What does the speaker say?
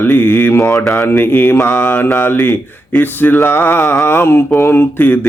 Modern ইমান আলী ইসলামপন্থী।